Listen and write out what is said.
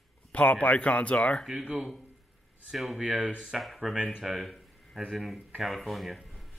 Pop icons are. Google Silvio Sacramento, as in California.